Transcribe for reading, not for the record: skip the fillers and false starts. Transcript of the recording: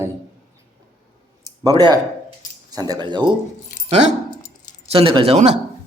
बाबड्या, संध्याकाळी जाऊ. हां, संध्याकाळी जाऊ ना.